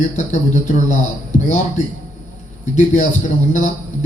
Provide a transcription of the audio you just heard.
ചെയ്യത്തക്ക വിധത്തിലുള്ള പ്രയോറിറ്റി വിദ്യാഭ്യാസത്തിന് ഉന്നത.